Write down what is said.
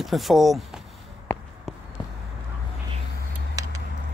Perform.